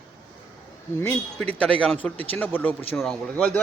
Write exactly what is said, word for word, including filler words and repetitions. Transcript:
மீன் பிடி தடை காலம் சொல்லிட்டு சின்ன போட்டில் பிடிச்சின்னு வருவாங்க போல இருக்கு.